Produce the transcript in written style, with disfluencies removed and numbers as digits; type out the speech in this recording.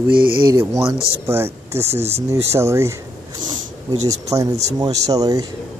We ate it once, but this is new celery. We just planted some more celery.